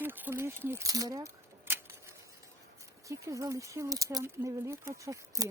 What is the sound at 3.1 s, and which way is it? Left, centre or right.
Speech, right.